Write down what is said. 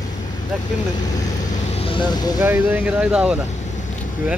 ഇതൊക്കെ ഉണ്ട്. പിള്ളേർക്കൊക്കെ ഇത് ഭയങ്കര ഇതാവൂല.